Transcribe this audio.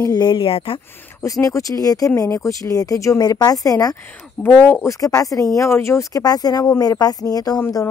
ले लिया था। उसने कुछ लिए थे, मैंने कुछ लिए थे। जो मेरे पास है ना वो उसके पास नहीं है और जो उसके पास है ना वो मेरे पास नहीं है। तो हम दोनों।